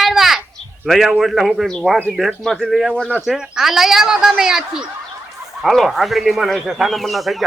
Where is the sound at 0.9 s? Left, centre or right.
Centre.